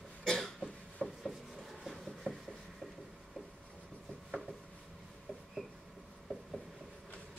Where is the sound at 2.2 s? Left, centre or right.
Centre.